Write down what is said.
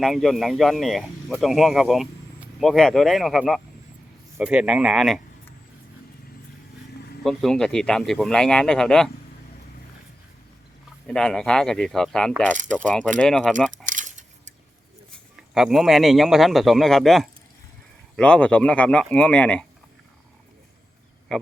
หนังย่นหนังย้อนนี่บ่ต้องห่วงครับผม บ่แพ้ตัวใดเนาะครับเนาะ ประเภทหนังหนาเนี่ย ความสูงกับที่ตามที่ผมรายงานนะครับเด้อ ในด้านราคาก็ที่สอบถามจากเจ้าของคนเลยเนาะครับเนาะ ครับงัวแม่นี่ยังไม่ทันผสมนะครับเด้อ รอผสมนะครับเนาะงัวแม่นี่